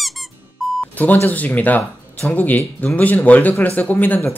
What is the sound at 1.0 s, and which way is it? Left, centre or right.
Speech, left.